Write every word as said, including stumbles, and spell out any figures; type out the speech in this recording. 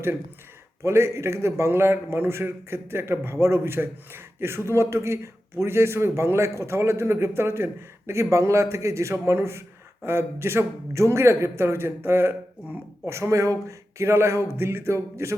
হচ্ছেন। ফলে এটা কিন্তু বাংলার মানুষের ক্ষেত্রে একটা ভাবারও বিষয় যে শুধুমাত্র কি পরিযায়ী শ্রমিক বাংলায় কথা বলার জন্য গ্রেপ্তার হচ্ছেন, নাকি বাংলা থেকে যেসব মানুষ, যেসব জঙ্গিরা গ্রেপ্তার হয়েছেন তারা অসমে হোক, কেরালায় হোক, দিল্লিতে হোক, যেসব।